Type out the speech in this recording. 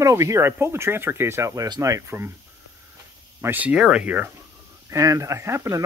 Over here, I pulled the transfer case out last night from my Sierra here, and I happen to